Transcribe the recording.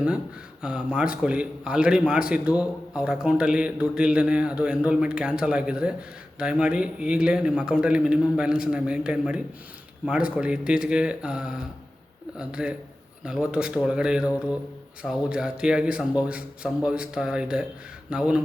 ಮಾಡಿಸ್ಕೊಳ್ಳಿ. ಆಲ್ರೆಡಿ ಮಾಡಿಸಿದ್ದು ಅವ್ರ ಅಕೌಂಟಲ್ಲಿ ದುಡ್ಡು ಇಲ್ಲದೇ ಅದು ಎನ್ರೋಲ್ಮೆಂಟ್ ಕ್ಯಾನ್ಸಲ್ ಆಗಿದ್ದರೆ, ದಯಮಾಡಿ ಈಗಲೇ ನಿಮ್ಮ ಅಕೌಂಟಲ್ಲಿ ಮಿನಿಮಮ್ ಬ್ಯಾಲೆನ್ಸನ್ನು ಮೇಯ್ನ್ಟೇನ್ ಮಾಡಿ ಮಾಡಿಸ್ಕೊಳ್ಳಿ. ಇತ್ತೀಚೆಗೆ ಅಂದರೆ 40 ವರ್ಷದ ಒಳಗಡೆ ಇರೋರು ಸಾವು ಜಾಸ್ತಿಯಾಗಿ ಸಂಭವಿಸ್ತಾ ಇದೆ. ನಾವು ನಮ್ಮ.